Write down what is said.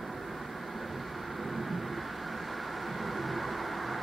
(no speech)